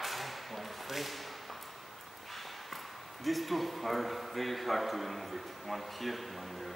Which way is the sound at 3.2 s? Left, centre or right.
Centre.